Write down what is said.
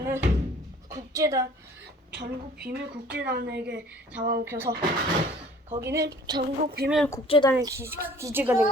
국제단 전국 비밀 국제단에게 잡아먹혀서 거기는 전국 비밀 국제단의 기지가 된.